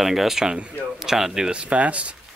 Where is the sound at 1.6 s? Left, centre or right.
Right.